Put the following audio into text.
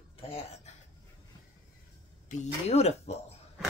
That. Beautiful.